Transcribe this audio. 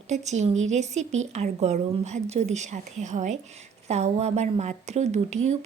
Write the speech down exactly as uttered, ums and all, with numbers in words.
একটা চিংড়ি রেসিপি আর গরম ভাত যদি সাথে হয়, তাও আবার মাত্র দুটি।